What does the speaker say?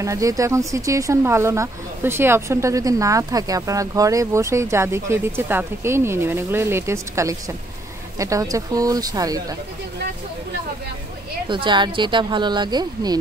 না, যেহেতু এখন সিচুয়েশন ভালো না, তো সেই অপশনটা যদি না থাকে আপনারা ঘরে বসেই যা দেখিয়ে দিচ্ছি তা থেকেই নিয়ে নেবেন। এগুলো লেটেস্ট কালেকশন। এটা হচ্ছে ফুল শাড়িটা, তো যার যেটা ভালো লাগে নিয়ে।